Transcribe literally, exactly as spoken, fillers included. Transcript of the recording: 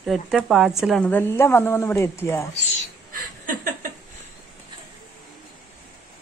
ഒറ്റ പാച്ചിലാണ്. ഇതെല്ലാം വന്ന് വന്ന് ഇവിടെ എത്തിയാ.